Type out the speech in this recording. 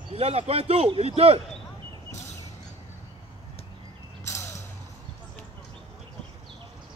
Bilal, encore un tour. Il dit deux.